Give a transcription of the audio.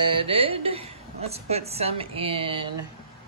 Let's put some in.